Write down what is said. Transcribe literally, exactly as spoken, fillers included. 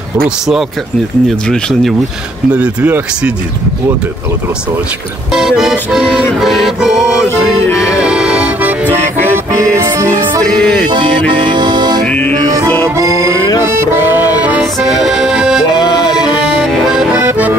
Русалка, нет, нет, женщина не вы, на ветвях сидит. Вот это вот русалочка. Девушки пригожие, тихой песни встретили, и за бой отправился парень.